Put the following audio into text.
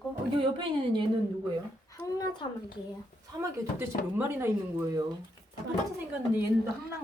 이 옆에 있는 얘는 누구예요? 항라 사막이에요. 사마귀가 도대체 몇 마리나 있는 거예요? 다 똑같이 생겼는데 얘는 또 항랑.